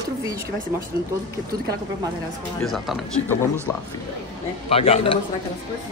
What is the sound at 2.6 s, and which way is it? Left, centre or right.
Speech, centre.